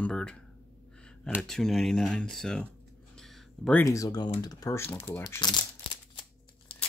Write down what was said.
Numbered out of 299, so the Brady's will go into the personal collection.